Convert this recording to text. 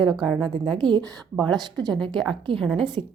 ಇರೋ ಕಾರಣದಿಂದಾಗಿ ಭಾಳಷ್ಟು ಜನಕ್ಕೆ ಅಕ್ಕಿ ಹಣನೇ ಸಿಗ್ತಾ.